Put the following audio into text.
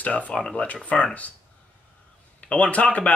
Stuff on an electric furnace. I want to talk about